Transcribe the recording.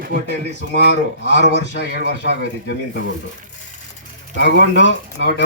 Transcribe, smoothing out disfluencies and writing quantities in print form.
ಕೋಟೆಯಲ್ಲಿ ಸುಮಾರು 6 ವರ್ಷ 7 ವರ್ಷ ಆಗೋಯ್ತು ಜಮೀನು ತಗೊಂಡು ನಾವು.